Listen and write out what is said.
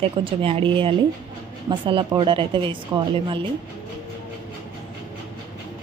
కొంచెం యాడ్ చేయాలి. మసాలా పౌడర్ అయితే వేసుకోవాలి మళ్ళీ.